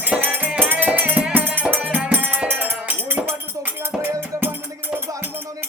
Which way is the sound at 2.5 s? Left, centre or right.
Right.